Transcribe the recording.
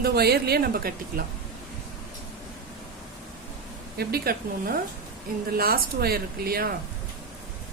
இந்த ஒயர்லயே நம்ம கட்டிக்கலாம். எப்படி கட்டணும்னா, இந்த லாஸ்ட் ஒயர் இருக்கு இல்லையா?